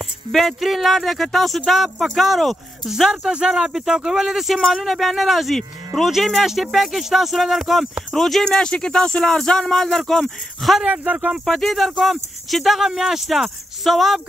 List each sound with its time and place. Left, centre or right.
0.3 s speech: centre
3.3 s speech: right
3.7 s speech: centre
8.5 s speech: left; by 14.2 s centre